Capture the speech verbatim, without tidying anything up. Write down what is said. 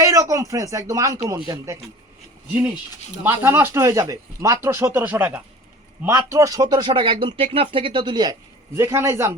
এইরকম ফ্রেন্ডস, একদম আনকমন। দেন দেখেন জিনিস, মাথা নষ্ট হয়ে যাবে। মাত্র সতেরোশো টাকা, মাত্র সতেরোশো টাকা। একদম টেকনাফ থেকে তেতুলিয়ায় যেখানেই যান।